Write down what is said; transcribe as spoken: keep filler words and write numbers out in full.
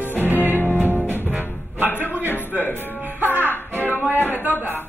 A czemu nie cztery? Ha! To moja metoda.